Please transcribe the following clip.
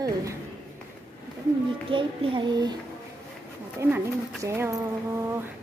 Peb mus ncig kiab ib pliag, peb mam li mus tsev os.